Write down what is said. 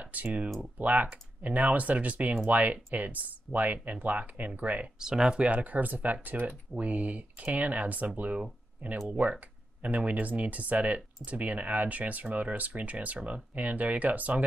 To black. And now instead of just being white, it's white and black and gray. So now if we add a curves effect to it, we can add some blue and it will work. And then we just need to set it to be an add transfer mode or a screen transfer mode. And there you go. So I'm